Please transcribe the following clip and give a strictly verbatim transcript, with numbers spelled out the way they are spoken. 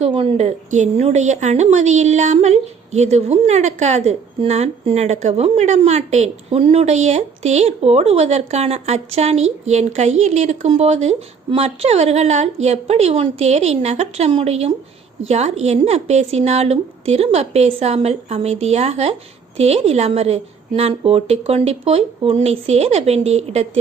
உண்டு. என்னுடைய அனுமதி இல்லாமல் எதுவும் நடக்காது. நான் நடக்கவும் விடமாட்டேன். உன்னுடைய தேர் ஓடுவதற்கான அச்சாணி என் கையில் இருக்கும்போது மற்றவர்களால் எப்படி உன் தேரை நகர்த்த முடியும்? யார் என்ன பேசினாலும் திரும்ப பேசாமல் அமைதியாக தேரில் அமரு. நான் ஓட்டிக்கொண்டு போய் உன்னை சேர வேண்டிய இடத்தில்.